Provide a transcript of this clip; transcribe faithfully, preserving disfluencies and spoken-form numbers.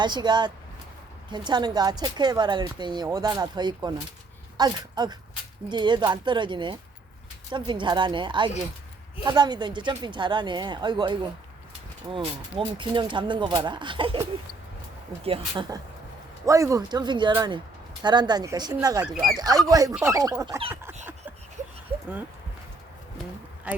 날씨가 괜찮은가 체크해봐라 그랬더니 옷 하나 더 입고는. 아이고 아이고, 이제 얘도 안 떨어지네. 점핑 잘하네. 아이고, 하담이도 이제 점핑 잘하네. 아이고 아이고. 어, 몸 균형 잡는 거 봐라. 웃겨. 아이고, 점핑 잘하네. 잘한다니까 신나가지고 아주. 아이고 아이고. 응? 응. 아이고.